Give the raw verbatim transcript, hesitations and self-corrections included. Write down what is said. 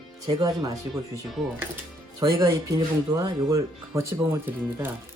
제거하지 마시고 주시고, 저희가 이 비닐봉투와 요걸 거치봉을 드립니다.